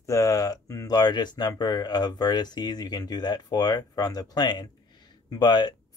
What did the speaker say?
The largest number of vertices you can do that for from the plane. But